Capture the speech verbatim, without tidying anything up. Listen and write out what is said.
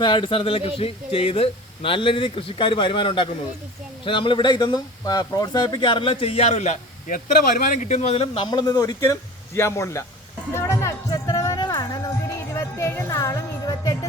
അടിസ്ഥാനത്തിലെ കൃഷി ചെയ്ത് നല്ല രീതിയിൽ കൃഷിക്കാർ വരുമാനം ഉണ്ടാക്കുന്നത്. പക്ഷെ നമ്മളിവിടെ ഇതൊന്നും ആ, പ്രോത്സാഹിപ്പിക്കാറില്ല, ചെയ്യാറില്ല. എത്ര വരുമാനം കിട്ടിയെന്ന് പറഞ്ഞാലും നമ്മളൊന്നും ഇത് ഒരിക്കലും ചെയ്യാൻ പോണില്ല. നമ്മുടെ നക്ഷത്രവനമാണ്. നമുക്കൊരു ഇരുപത്തേഴ് നാളും ഇരുപത്തെട്ട്.